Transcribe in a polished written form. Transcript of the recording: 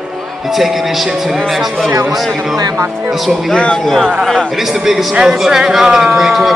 To taking this shit to the next level. That's, you know, that's what we here for. And it's the biggest motherfucking crowd on the green carpet.